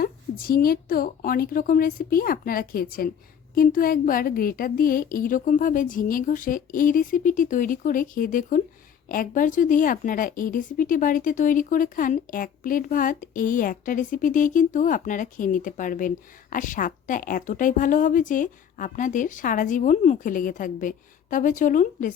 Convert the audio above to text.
ঝিঙের তো অনেক রকম রেসিপি আপনারা খেয়েছেন, কিন্তু একবার গ্রেটার দিয়ে এইরকমভাবে ঝিঙে ঘষে এই রেসিপিটি তৈরি করে খেয়ে দেখুন। একবার যদি আপনারা এই রেসিপিটি বাড়িতে তৈরি করে খান, এক প্লেট ভাত এই একটা রেসিপি দিয়ে কিন্তু আপনারা খেয়ে নিতে পারবেন। আর স্বাদটা এতটাই ভালো হবে যে আপনাদের সারা জীবন মুখে লেগে থাকবে। তবে চলুন।